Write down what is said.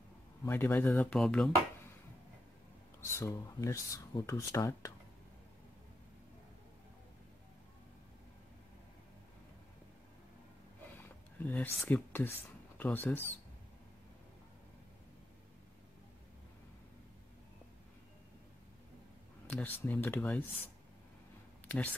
My device has a problem, so let's go to start. Let's skip this process. Let's name the device. Let's